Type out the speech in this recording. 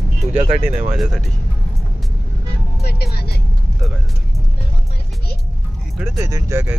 तुझ्यासाठी नाही, माझ्यासाठी. बर्थडे माझा आहे. तर काय झालं? तर मग माझ्यासाठी. इकडेच एजंट जॅक आहे.